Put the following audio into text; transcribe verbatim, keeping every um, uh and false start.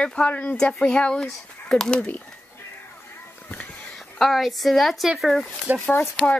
Potter and the Deathly Hallows, good movie. Alright, so that's it for the first part.